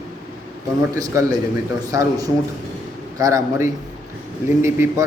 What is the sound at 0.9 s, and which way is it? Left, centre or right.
A man's voice, centre.